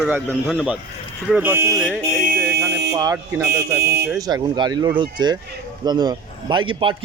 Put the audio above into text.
রাখবেন। ধন্যবাদ। সুপ্রিয় দর্শক, এই যে এখানে পাট কিনা বেচা এখন শেষ, এখন গাড়ি লোড হচ্ছে। ভাই কি পাট?